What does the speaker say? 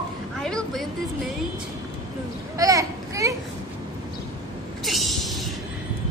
I will win this match. Okay, three.